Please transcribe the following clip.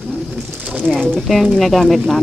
Ayan, ito yung ginagamit namin.